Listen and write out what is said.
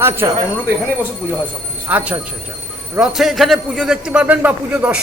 আচ্ছা। অনুরূপ এখানেই বসে পুজো হয় সব কিছু। আচ্ছা আচ্ছা আচ্ছা। রথে এখানে পুজো দেখতে পারবেন বা পুজো দর্শন।